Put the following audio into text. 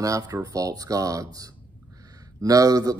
After false gods. Know that